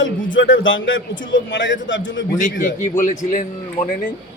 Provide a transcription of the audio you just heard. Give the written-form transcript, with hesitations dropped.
গুজরাটের দাঙ্গায় প্রচুর লোক মারা গেছে, তার জন্য বিজেপি উনি কি কি বলেছিলেন মনে নেই?